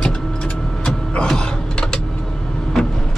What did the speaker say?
Oh.